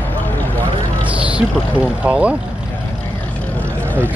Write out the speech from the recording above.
Super cool Impala. They